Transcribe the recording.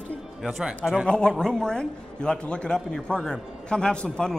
That's right. I don't know what room we're in. You'll have to look it up in your program. Come have some fun.